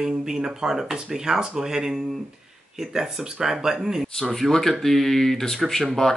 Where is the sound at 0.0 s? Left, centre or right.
Centre.